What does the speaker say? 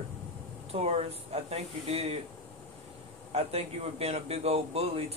Taurus. I think you did. I think you were being a big old bully.